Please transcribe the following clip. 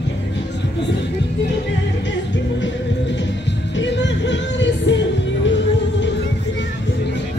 'Cause I'm feeling. My heart is in you.